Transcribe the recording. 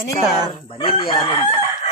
Star, vanilla.